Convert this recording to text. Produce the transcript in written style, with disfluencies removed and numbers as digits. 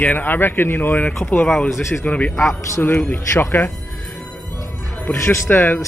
Again, I reckon, you know, in a couple of hours this is going to be absolutely chocker. But it's just the